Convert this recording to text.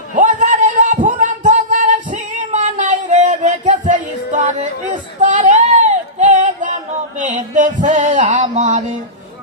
ও যারে অফুরন্ত, যার সীমা নাই রে, রেখেছে স্তরে স্তরে, কে যেন বেঁধেছে আমারে।